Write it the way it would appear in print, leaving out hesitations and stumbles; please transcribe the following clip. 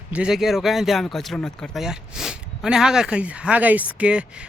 જે જગ્યાએ રોકાય ને ત્યાં અમે કચરો નથી કરતા યાર. અને હા ગાઈસ કે.